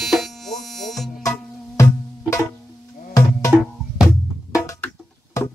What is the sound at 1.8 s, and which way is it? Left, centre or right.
Music, left.